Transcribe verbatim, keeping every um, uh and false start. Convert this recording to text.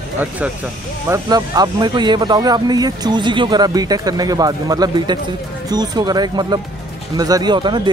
अच्छा अच्छा, मतलब आप मेरे को ये बताओगे आपने ये चूज़ ही क्यों करा बीटेक करने के बाद भी, मतलब बीटेक से चूज़ क्यों करा? एक मतलब नज़रिया होता है ना।